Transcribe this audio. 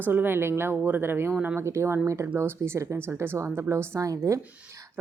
சொல்லுவேன் இல்லைங்களா, ஒவ்வொரு தடவையும் நம்மக்கிட்டேயே 1 metre blouse piece இருக்குதுன்னு சொல்லிட்டு. ஸோ அந்த ப்ளவுஸ் தான் இது.